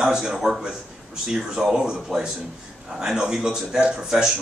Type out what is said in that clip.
Now he's going to work with receivers all over the place, and I know he looks at that professionally.